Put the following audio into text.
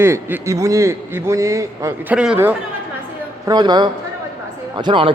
이분이 촬영해도 돼요? 촬영하지 마세요. 촬영하지 마요? 촬영하지 마세요. 아, 촬영 안.